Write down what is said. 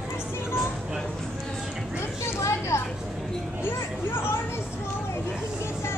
Christina? Lift your leg up. Your arm is taller. You can get that.